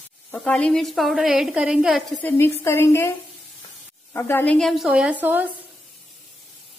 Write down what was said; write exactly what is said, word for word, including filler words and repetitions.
और काली मिर्च powder add करेंगे, अच्छे से मिक्स करेंगे। अब डालेंगे हम सोया सॉस।